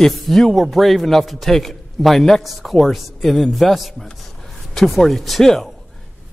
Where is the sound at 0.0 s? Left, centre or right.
Centre.